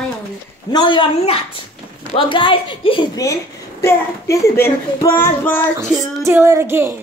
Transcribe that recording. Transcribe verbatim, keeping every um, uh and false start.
No, you're not. Well, guys, this has been this has been Buzz Buzz two. Steal it again.